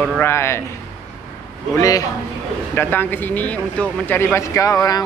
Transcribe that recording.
Alright. Boleh datang ke sini untuk mencari basikal orang.